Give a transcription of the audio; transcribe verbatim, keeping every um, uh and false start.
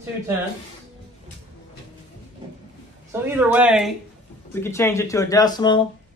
Two tenths. So either way, we could change it to a decimal.